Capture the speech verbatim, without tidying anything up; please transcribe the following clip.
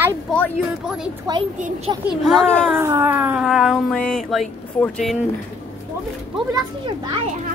I bought you bloody twenty chicken nuggets. Ah, only like fourteen. Bobby, Bobby, that's because your diet.